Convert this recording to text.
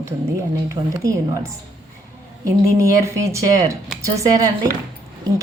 అవుతుంది అనేటువంటిది universe. In the near future చూసారండి.